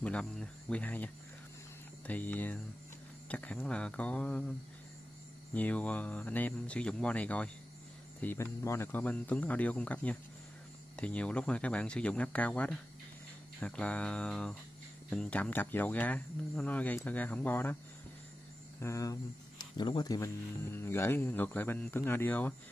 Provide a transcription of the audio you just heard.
15 V2 nha. Thì chắc hẳn là có nhiều anh em sử dụng bo này rồi. Thì bên bo này có bên Tuấn Audio cung cấp nha. Thì nhiều lúc các bạn sử dụng áp cao quá đó, hoặc là mình chạm chập vào đầu ga nó gây ra hỏng bo đó. Nhiều lúc đó thì mình gửi ngược lại bên Tuấn Audio.